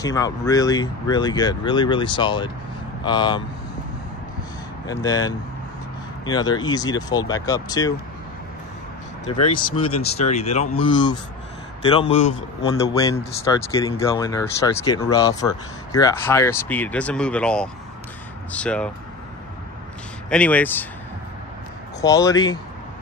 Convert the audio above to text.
Came out really, really good. Really, really solid. And then, you know, they're easy to fold back up too. They're very smooth and sturdy. They don't move. They don't move when the wind starts getting going or starts getting rough or you're at higher speed. It doesn't move at all. So anyways, quality.